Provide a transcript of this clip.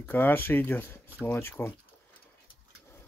Каша идет с молочком.